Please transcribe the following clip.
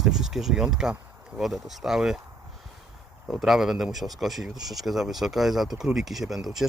Te wszystkie żyjątka wodę dostały. Tą trawę będę musiał skosić, bo troszeczkę za wysoka jest, ale to króliki się będą cieszyć.